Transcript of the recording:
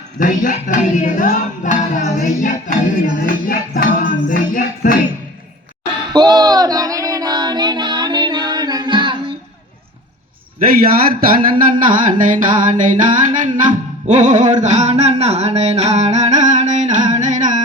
தைய தையதோம் தாரா தைய தைய தைய தாம் தைய தை. ஓ தனனே நானே நானே நானண்ணா. தையார் தனன்ன நானே நானே நானண்ணா ஓர் தான நானே நான நானே நானே.